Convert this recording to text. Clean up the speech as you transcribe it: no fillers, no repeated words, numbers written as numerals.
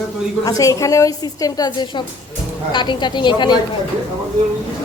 আচ্ছা, এখানে ওই সিস্টেমটা যে সব কাটিং টাটিং এখানে। আমাদের।